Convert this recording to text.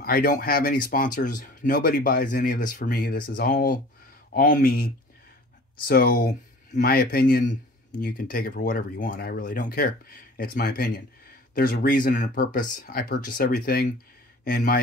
I don't have any sponsors. Nobody buys any of this for me. This is all me. So my opinion, you can take it for whatever you want. I really don't care. It's my opinion. There's a reason and a purpose. I purchase everything. In my